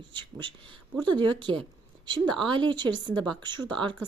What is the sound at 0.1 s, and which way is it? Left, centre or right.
Speech, centre.